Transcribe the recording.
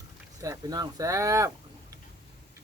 แซ่บพี่น้องแซ่บ.